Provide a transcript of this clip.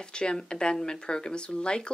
FGM abandonment programs will likely